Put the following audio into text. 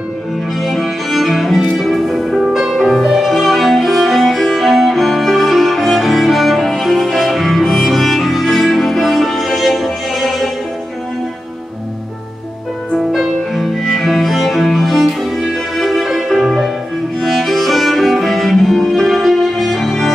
(no speech)